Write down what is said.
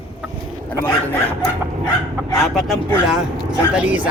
Ano makita nila? Apat ang pula, isang talisa.